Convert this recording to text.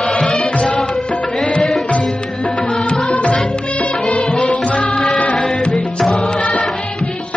मन में है विश्वास।